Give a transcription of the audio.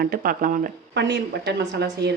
பார்க்கலாம் வாங்க. பன்னீர் பட்டர் மசாலா செய்யறது.